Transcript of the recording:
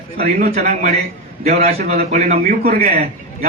Sir, ಇನ್ನೂ ಚೆನ್ನಾಗಿ ಮಾಡಿ, ದೇವರ ಆಶೀರ್ವಾದ ಕೊಡಿ ನಮ್ಮ ಯುವಕರಿಗೆ.